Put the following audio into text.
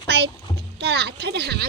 ไปตลาดค่ายทหาร